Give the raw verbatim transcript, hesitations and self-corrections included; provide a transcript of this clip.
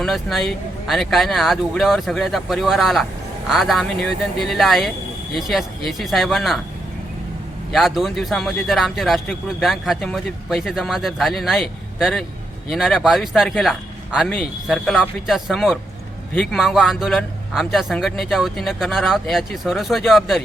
कोणच नाही आणि काय नाही. आज उघड्यावर सगळ्याचा परिवार आला. आज आम्ही निवेदन दिलेलं आहे ए C A C साहेबांना. या दोन दिवसामध्ये जर आमचे राष्ट्रीयकृत बँक खात्यामध्ये पैसे जमा जर झाले नाही, तर येणाऱ्या बावीस तारखेला आम्ही सर्कल ऑफिसच्या समोर भीक मागो आंदोलन आमच्या संघटनेच्या वतीने करणार आहोत. याची सर्वस्व जबाबदारी.